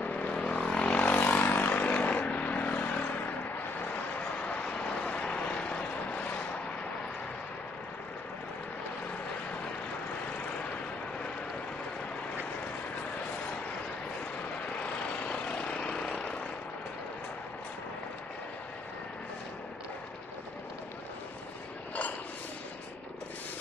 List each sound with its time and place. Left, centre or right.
0.0 s vehicle: left
1.3 s vehicle: left
15.2 s vehicle: left